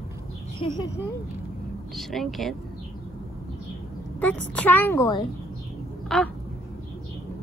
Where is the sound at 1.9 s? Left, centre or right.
Centre.